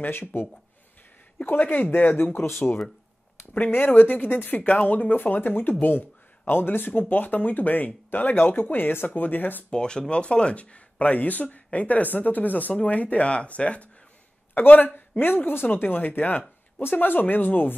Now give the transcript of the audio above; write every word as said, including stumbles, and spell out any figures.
Mexe pouco. E qual é que é a ideia de um crossover? Primeiro, eu tenho que identificar onde o meu falante é muito bom, onde ele se comporta muito bem. Então é legal que eu conheça a curva de resposta do meu alto-falante. Para isso, é interessante a utilização de um R T A, certo? Agora, mesmo que você não tenha um R T A, você mais ou menos no